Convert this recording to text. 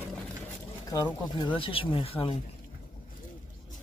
Коробка передачаш механик.